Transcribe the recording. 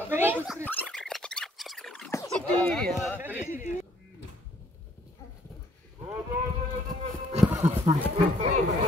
Четыре.